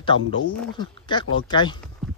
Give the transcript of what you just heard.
Trồng đủ các loại cây.